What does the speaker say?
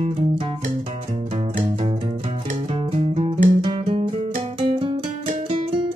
(no speech)